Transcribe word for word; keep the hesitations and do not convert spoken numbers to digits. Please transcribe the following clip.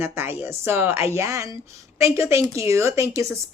Na tayo. So, ayan. Thank you, thank you. Thank you sa.